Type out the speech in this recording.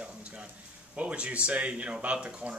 Calhoun's gone. What would you say, about the corner?